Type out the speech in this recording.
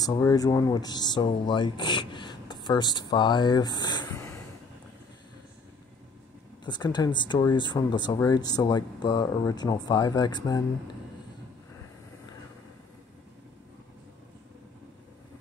Silver Age one, which is so like the first five. This contains stories from the Silver Age, so like the original five X-Men.